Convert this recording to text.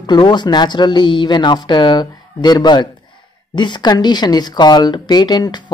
Close naturally even after their birth. This condition is called patent.